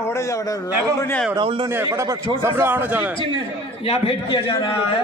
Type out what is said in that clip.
राहुल नहीं आयो, राहुल नहीं आयो, फटाफट सब आणो जावे। चिन्ह यहाँ भेंट किया जा रहा है।